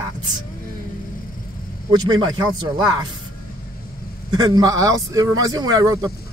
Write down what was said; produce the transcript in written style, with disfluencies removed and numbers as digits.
Which made my counselor laugh. And it reminds me when I wrote the